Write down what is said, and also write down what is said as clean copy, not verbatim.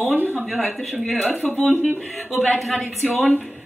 Haben wir heute schon gehört, verbunden, wobei Tradition